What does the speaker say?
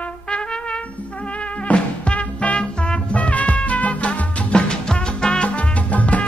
(no speech)